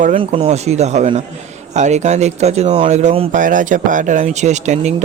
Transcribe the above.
পারবেন, কোনো অসুবিধা হবে না। আর এখানে দেখতে পাচ্ছ তোমার অনেক রকম পায়রা আছে। পায়রাটার আমি ছেড়ে স্ট্যান্ডিংটা।